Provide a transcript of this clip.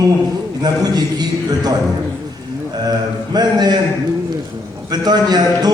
І на будь-які питання. В мене питання до.